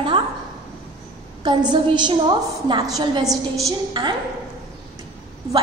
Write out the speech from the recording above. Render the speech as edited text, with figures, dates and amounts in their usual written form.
पढ़ा? Conservation of natural vegetation and.